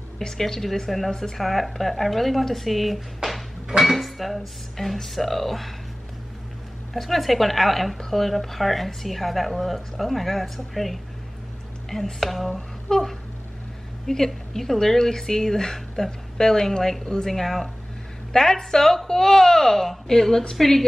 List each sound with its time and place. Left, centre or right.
0.4 s a woman's voice: centre
6.9 s a woman's voice: centre
14.0 s speech: centre
17.3 s speech: centre
18.3 s speech: left